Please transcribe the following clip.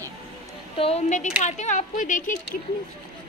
तो मैं दिखाती हूँ आपको, देखिए कितनी।